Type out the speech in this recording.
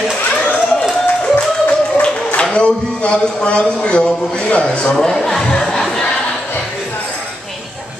I know he's not as brown as we are, but be nice, all right?